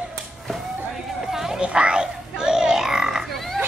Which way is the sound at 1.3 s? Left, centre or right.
Centre.